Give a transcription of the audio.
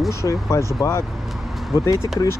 Уши, фальшбак. Вот эти крышки.